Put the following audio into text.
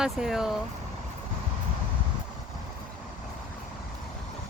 안녕하세요.